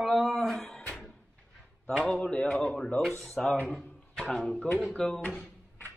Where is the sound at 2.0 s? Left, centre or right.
Left.